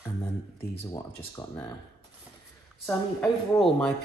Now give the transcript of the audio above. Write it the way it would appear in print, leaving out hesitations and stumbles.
And then these are what I've just got now. So, I mean, overall, my